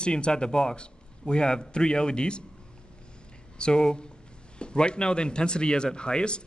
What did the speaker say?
See inside the box, we have 3 LEDs. So right now the intensity is at highest.